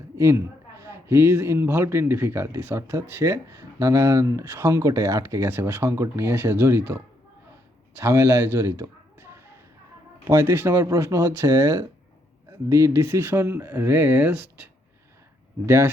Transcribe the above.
In. He is involved in difficulties, অর্থাৎ সে নানান সংকটে আটকে গেছে বা সংকট নিয়ে সে জড়িত, ঝামেলায় জড়িত। 35 নম্বর প্রশ্ন হচ্ছে, the decision rest dash.